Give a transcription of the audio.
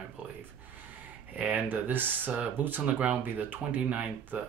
I believe. And this Boots on the Ground will be the 29th